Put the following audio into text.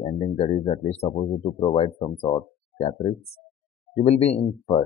Ending that is at least supposed to provide some sort Cathartics, you will be in for.